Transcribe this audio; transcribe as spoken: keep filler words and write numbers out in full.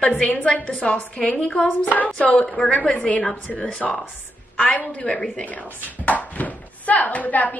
But Zane's like the sauce king, he calls himself. So we're gonna put Zane up to the sauce. I will do everything else. So with that being